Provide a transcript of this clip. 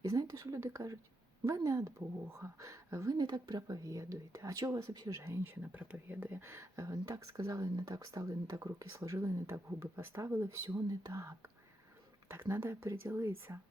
І знаєте, що люди кажуть? Ви не від Бога, ви не так проповідуєте. А чого у вас вообще женщина проповідує? Не так сказали, не так встали, не так руки сложили, не так губи поставили, все не так. Так надо определиться.